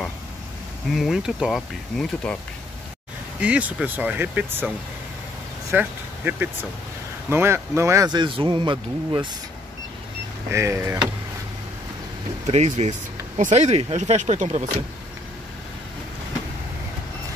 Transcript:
Muito top, muito top. E isso, pessoal, é repetição, certo? Repetição. Não é às vezes uma, duas, três vezes. Vamos sair, Dri? Eu já fecho o portão pra você.